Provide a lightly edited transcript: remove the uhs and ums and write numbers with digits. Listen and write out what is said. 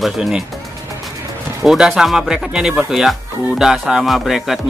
Bosku nih. Udah sama bracketnya nih bosku ya. Udah sama bracketnya.